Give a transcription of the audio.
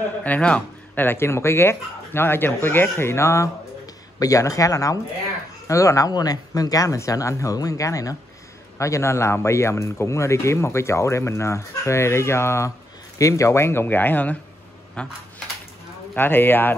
Anh em thấy không? Đây là trên một cái gác, nó ở trên một cái gác thì nó bây giờ nó khá là nóng, nó rất là nóng luôn nè. Mấy con cá mình sợ nó ảnh hưởng mấy con cá này nữa. Đó, cho nên là bây giờ mình cũng đi kiếm một cái chỗ để mình thuê để cho kiếm chỗ bán rộng rãi hơn á. Đó. Đó thì.